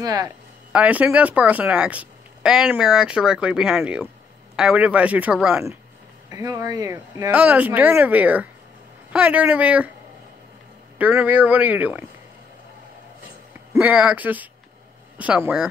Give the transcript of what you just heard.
That? I think that's Paarthurnax. And Mirax directly behind you. I would advise you to run. Who are you? No, oh, that's Durnehviir. Hi, Durnehviir. Durnehviir, what are you doing? Mirax is somewhere.